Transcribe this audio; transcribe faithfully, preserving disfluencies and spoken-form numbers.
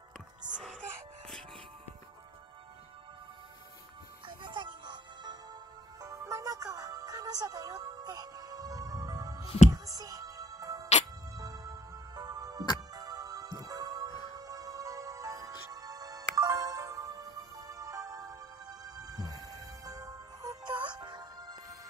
それであなたにもマナカは彼女だよって言ってほしい。本当？